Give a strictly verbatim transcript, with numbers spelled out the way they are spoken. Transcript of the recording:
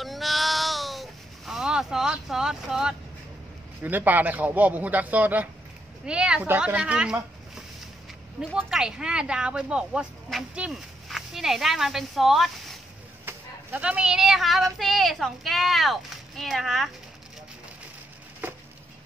อ๋อซอสซอสซอส อยู่ในป่าในเขาบอกบุฮูจักซอสนะ เนี่ยซอสนะคะ นึกว่าไก่ห้าดาวไปบอกว่าน้ำจิ้ม ที่ไหนได้มันเป็นซอส แล้วก็มีนี่นะคะเป๊ปซี่สองแก้ว นี่นะคะ